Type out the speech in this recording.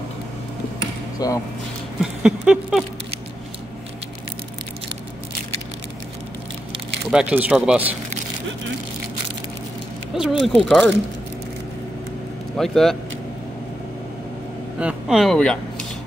So. We're back to the struggle bus. That's a really cool card. Like that. Yeah, all right, what we got?